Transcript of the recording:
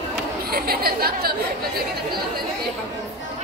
Esatto, perché.